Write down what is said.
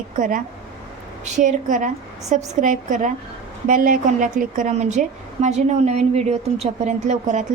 करा, शेअर करा, सबस्क्राईब करा, बेल आयकॉनला क्लिक करा, म्हणजे माझे नवनवीन व्हिडिओ तुमच्यापर्यंत लवकरात.